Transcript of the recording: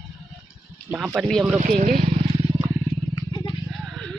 वहाँ पर भी हम रुकेंगे।